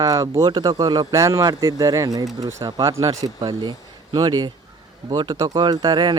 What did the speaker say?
Boat ತಗೊಳ್ಳೋ plan ಮಾಡ್ತಿದ್ದಾರೇನು ಇಬ್ಬರು ಸಹ ಪಾರ್ಟ್ನರ್ಶಿಪ್ಪಲ್ಲಿ. ನೋಡಿ, ಬೋಟ್ ತಗೊಳ್ತಾರೆ.